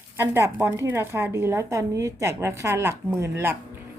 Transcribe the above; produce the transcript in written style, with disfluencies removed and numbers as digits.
อันดับบอนที่ราคาดีแล้วตอนนี้จากราคาหลักหมื่นหลัก